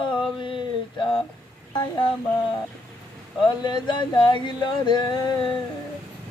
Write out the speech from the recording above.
Beta আমার কলেজা লাগিল রে।